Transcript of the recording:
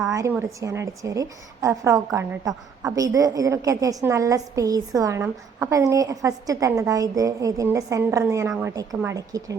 സാരി മുറിച്ച് ഞാൻ അടിച്ചൊരു ഫ്രോക്കാണ് കേട്ടോ. അപ്പോൾ ഇതിനൊക്കെ അത്യാവശ്യം നല്ല സ്പേസ് വേണം. അപ്പോൾ ഇതിന് ഫസ്റ്റ് തന്നെ ഇതിന്റെ സെൻറ്ററിൽ നിന്ന് ഞാൻ അങ്ങോട്ടേക്ക് മടക്കിയിട്ടുണ്ട്.